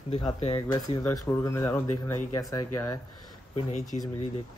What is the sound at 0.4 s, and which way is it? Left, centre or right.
Speech, centre.